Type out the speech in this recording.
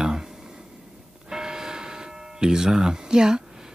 Lisa. Ja?